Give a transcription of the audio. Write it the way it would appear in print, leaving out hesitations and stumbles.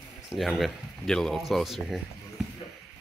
Yeah, I'm gonna get a little closer here.